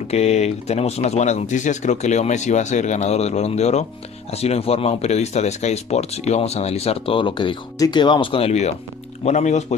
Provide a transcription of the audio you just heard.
Porque tenemos unas buenas noticias. Creo que Leo Messi va a ser ganador del Balón de Oro. Así lo informa un periodista de Sky Sports y vamos a analizar todo lo que dijo. Así que vamos con el video. Bueno amigos, pues